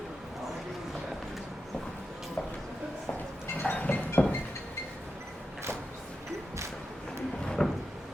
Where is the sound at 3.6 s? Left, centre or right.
Left.